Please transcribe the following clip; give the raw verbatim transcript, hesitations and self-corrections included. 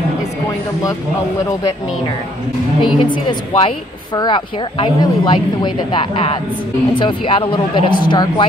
Is going to look a little bit meaner. Now you can see this white fur out here. I really like the way that that adds. And so if you add a little bit of stark white,